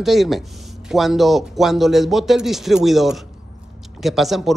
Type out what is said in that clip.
De irme, cuando les bote el distribuidor, que pasan por